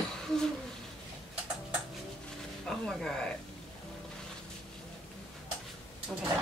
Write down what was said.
Oh my god. Okay.